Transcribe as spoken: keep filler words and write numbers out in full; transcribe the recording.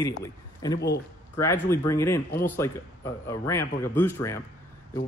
Immediately. And it will gradually bring it in, almost like a, a ramp, like a boost ramp. It will